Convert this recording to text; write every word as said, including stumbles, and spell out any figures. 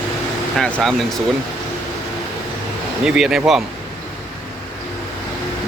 ห้าสามหนึ่งศูนย์ มีเวียนให้พร้อม